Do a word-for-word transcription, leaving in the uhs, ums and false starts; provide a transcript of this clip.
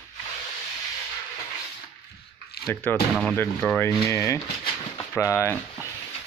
দেখতে পাচ্ছেন আমাদের ড্রয়িংয়ে প্রায়।